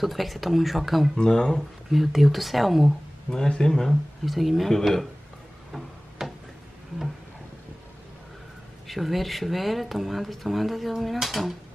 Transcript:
Tudo bem que você tomou um chocão? Não. Meu Deus do céu, amor. Não é assim mesmo. É isso aqui mesmo? Deixa eu ver. Chuveiro, chuveiro, tomadas, tomadas e iluminação.